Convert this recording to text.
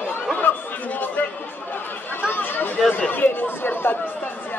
Próximo de tiene cierta distancia.